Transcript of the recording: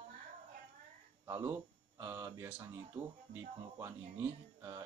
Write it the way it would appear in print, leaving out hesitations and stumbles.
Lalu biasanya itu di pengukuhan ini.